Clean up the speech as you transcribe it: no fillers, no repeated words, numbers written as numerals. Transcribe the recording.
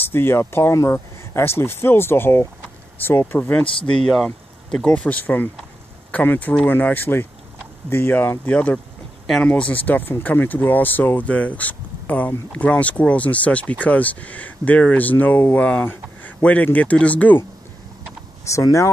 The polymer actually fills the hole, so it prevents the gophers from coming through, and actually the other animals and stuff from coming through, also the ground squirrels and such, because there is no way they can get through this goo. So now.